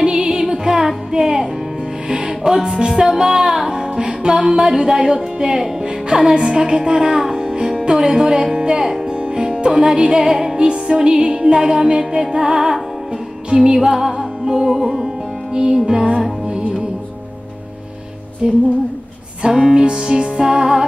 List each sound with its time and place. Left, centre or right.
0.0 s music: centre
7.8 s speech: centre
8.8 s music: centre
9.1 s music: right
13.7 s music: centre
18.4 s music: centre